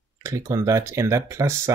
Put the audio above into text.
Click on that, and that plus